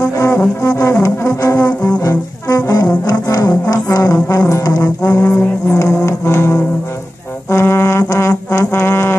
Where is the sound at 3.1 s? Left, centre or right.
Left.